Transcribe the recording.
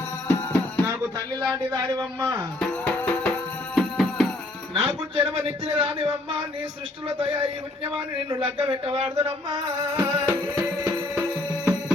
నాకు తల్లి లాంటి దానివమ్మా, నాకు జన్మనిచ్చిన దానివమ్మా, నీ సృష్టిలో తయారీ పుణ్యమాని నిన్ను లగ్గ పెట్టవాడుదనమ్మా.